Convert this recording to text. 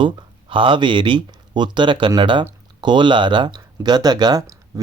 Haveri, Uttara Kannada, Kolar, Gadag.